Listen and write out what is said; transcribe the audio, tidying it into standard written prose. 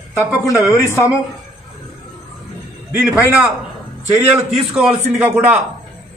తప్పకుండా వివరిస్తాము. దీనిపైన చర్యలు తీసుకోవాల్సిందిగా కూడా.